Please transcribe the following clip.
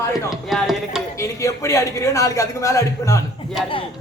மாறிடும். யார் எனக்கு? எனக்கு எப்படி அடிக்கிறியோ நாளைக்கு அதுக்கு மேல அடிப்பேன் நான். யார் நீ?